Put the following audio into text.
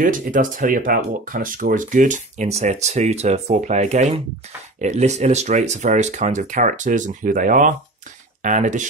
Good. It does tell you about what kind of score is good in, say, a 2 to 4 player game. It illustrates the various kinds of characters and who they are, and additionally